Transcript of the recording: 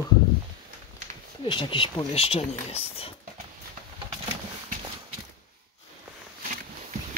Tu jeszcze jakieś pomieszczenie jest.